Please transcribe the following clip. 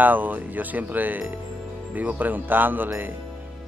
Y yo siempre vivo preguntándole.